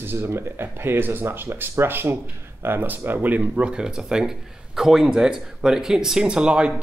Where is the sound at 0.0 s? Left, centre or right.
Right.